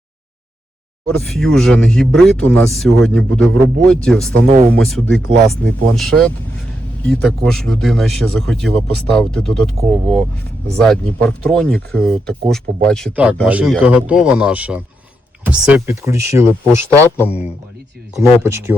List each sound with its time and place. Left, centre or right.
1.2 s speech: centre